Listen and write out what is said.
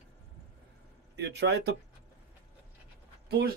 You try to push.